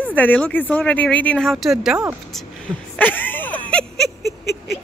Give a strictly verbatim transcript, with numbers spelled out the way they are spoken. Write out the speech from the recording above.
Daddy, look, he's already reading how to adopt.